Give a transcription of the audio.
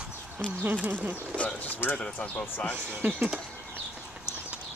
But it's just weird that it's on both sides though.